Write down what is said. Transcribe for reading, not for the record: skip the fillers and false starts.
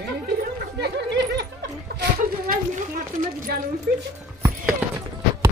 मेरो खर्चमा जानु।